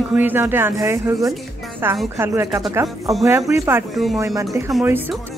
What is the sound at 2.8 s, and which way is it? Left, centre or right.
Speech, centre.